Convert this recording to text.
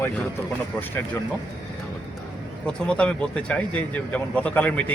গুরুত্বপূর্ণ প্রশ্নের জন্য। প্রথমত আমি বলতে চাই যে যেমন গতকালের মিটিং।